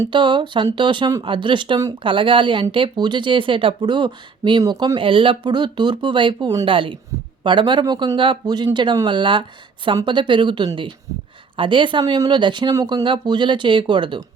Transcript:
ఎంతో సంతోషం, అదృష్టం కలగాలి అంటే పూజ చేసేటప్పుడు మీ ముఖం ఎల్లప్పుడూ తూర్పు వైపు ఉండాలి. పడమర ముఖంగా పూజించడం వల్ల సంపద పెరుగుతుంది. అదే సమయంలో దక్షిణ ముఖంగా పూజలు చేయకూడదు.